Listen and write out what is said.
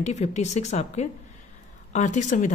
1956 आपके आर्थिक संविधान।